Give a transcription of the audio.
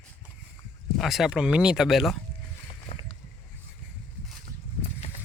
આ છે આપણો મિની તબેલો.